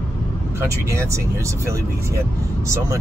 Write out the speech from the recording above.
Country dancing. Here's the Philly. We had so much.